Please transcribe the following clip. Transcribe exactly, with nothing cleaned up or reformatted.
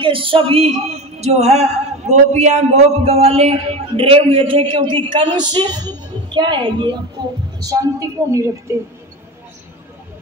के सभी जो है गोपियां गोप ग्वाले डरे हुए थे, क्योंकि कंस क्या है ये आपको शांति को नहीं रखते।